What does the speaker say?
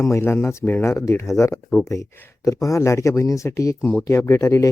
महिलांनाच मिळणार 1500 रुपये. तर पहा, लाडक्या बहिणींसाठी एक मोठी अपडेट आलेली आहे.